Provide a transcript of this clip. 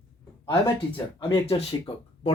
I am a teacher, আমি একজন শিক্ষক।